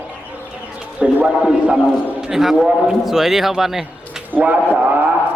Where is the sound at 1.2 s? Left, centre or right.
Centre.